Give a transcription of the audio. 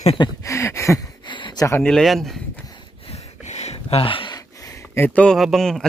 Sa kanila yan. Ito habang